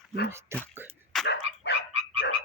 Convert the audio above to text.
Ось так.